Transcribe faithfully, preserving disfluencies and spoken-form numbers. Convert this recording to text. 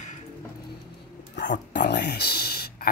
Protol guys.